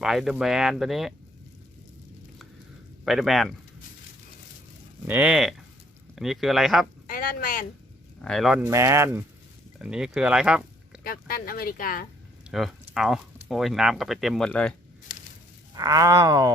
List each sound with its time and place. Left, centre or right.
0.0 s speech: centre
3.0 s speech: centre
5.0 s speech: centre
7.1 s speech: left
8.2 s speech: centre
11.0 s speech: left
12.5 s speech: centre
15.7 s speech: centre